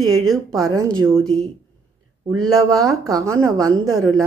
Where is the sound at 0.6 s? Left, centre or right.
Centre.